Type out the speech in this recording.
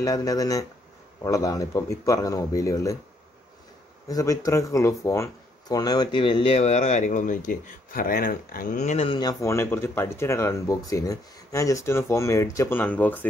എല്ലാം അതിനകത്ത് തന്നെ ഉള്ളതാണ് ഇപ്പം ഇറങ്ങുന്ന മൊബൈലുകളിൽ. അപ്പോൾ ഇത്രയൊക്കെ ഉള്ളൂ ഫോണിനെ പറ്റി വലിയ വേറെ കാര്യങ്ങളൊന്നും എനിക്ക് പറയാൻ അങ്ങനെയൊന്നും ഞാൻ ഫോണിനെ കുറിച്ച് പഠിച്ചിട്ടാണ് അൺബോക്സ് ചെയ്യുന്നത്. ഞാൻ ജസ്റ്റ് ഒന്ന് ഫോൺ മേടിച്ചപ്പോൾ ഒന്ന് അൺബോക്സ്.